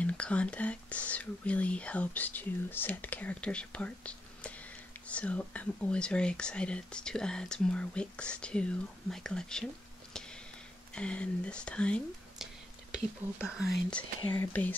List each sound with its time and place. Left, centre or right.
0.0 s speech: centre
11.0 s speech: centre